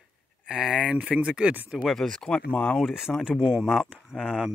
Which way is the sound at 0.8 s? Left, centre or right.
Right.